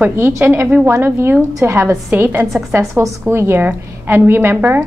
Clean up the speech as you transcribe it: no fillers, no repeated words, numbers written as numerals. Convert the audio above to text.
For each and every one of you to have a safe and successful school year. And remember,